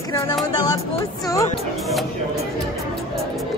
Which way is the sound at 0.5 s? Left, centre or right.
Centre.